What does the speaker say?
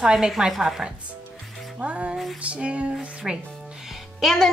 How I make my paw prints. 1, 2, 3. And the